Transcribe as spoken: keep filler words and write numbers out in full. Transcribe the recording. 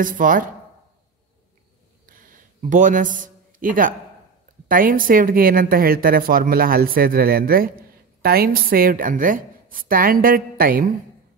For bonus. ಈಗ time ಸೇವ್ಡ್ಗೆ ಏನಂತ ಹೇಳ್ತಾರೆ ಫಾರ್ಮುಲಾ ಹಲ್ಸೆದ್ರಲ್ಲಿ ಅಂದರೆ, ಟೈಮ್ ಸೇವ್ಡ್ ಅಂದರೆ ಸ್ಟ್ಯಾಂಡರ್ಡ್ ಟೈಮ್.